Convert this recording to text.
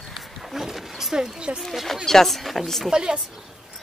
Стой, сейчас я Сейчас объясню. Полез.